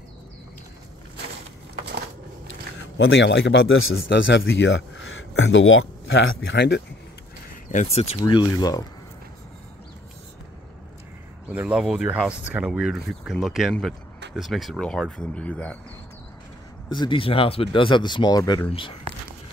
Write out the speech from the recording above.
One thing I like about this is it does have the walk path behind it, and it sits really low. When they're level with your house, it's kind of weird when people can look in, but this makes it real hard for them to do that. This is a decent house, but it does have the smaller bedrooms.